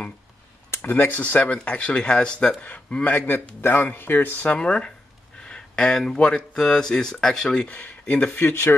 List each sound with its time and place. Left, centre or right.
0.8 s speech: left; by 2.5 s centre
3.0 s a man's voice: left; by 4.9 s centre
5.4 s a sound: centre
6.1 s speech: centre
7.6 s speech: left
8.4 s a man's voice: left